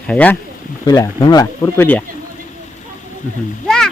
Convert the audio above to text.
ખાયા પેલા ભૂંગળા કુરકુરિયા.